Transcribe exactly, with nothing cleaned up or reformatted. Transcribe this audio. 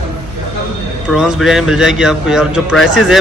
Prawns biryani मिल जाएगी आपको यार। जो प्राइसेस है।